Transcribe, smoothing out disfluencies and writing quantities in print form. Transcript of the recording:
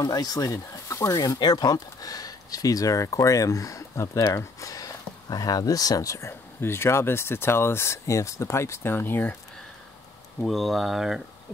Isolated aquarium air pump, which feeds our aquarium up there. I have this sensor, whose job is to tell us if the pipes down here will